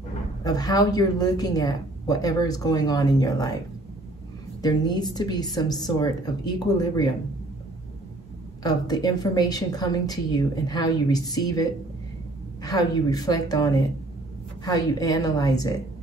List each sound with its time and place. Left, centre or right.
0.4 s a woman's voice: centre
4.6 s a woman's voice: centre
8.6 s a woman's voice: centre
12.6 s a woman's voice: centre